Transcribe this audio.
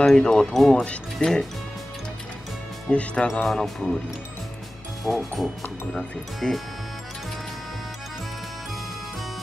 ガイドを通して、で下側のプーリーをこうくぐらせて。